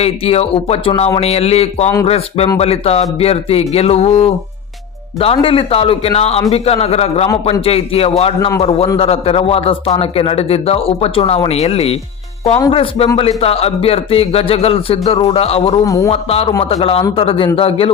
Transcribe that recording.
ಪಂಚಾಯಿತಿಯ ಉಪಚುನಾವಣೆಯಲ್ಲಿ ಕಾಂಗ್ರೆಸ್ ಬೆಂಬಲಿತ ಅಭ್ಯರ್ಥಿ ಗೆಲುವು. ದಾಂಡೇಲಿ ತಾಲೂಕಿನ ಅಂಬಿಕಾನಗರ ಗ್ರಾಮ ಪಂಚಾಯಿತಿಯ ವಾರ್ಡ್ ನಂಬರ್ 1ರ ತೆರವಾದ ಸ್ಥಾನಕ್ಕೆ ನಡೆದಿದ್ದ ಉಪಚುನಾವಣೆಯಲ್ಲಿ ಕಾಂಗ್ರೆಸ್ ಬೆಂಬಲಿತ ಅಭ್ಯರ್ಥಿ ಗಜಗಲ್ ಸಿದ್ದರೂಢ ಅವರು 36 ಮತಗಳ ಅಂತರದಿಂದ ಗೆಲುವು.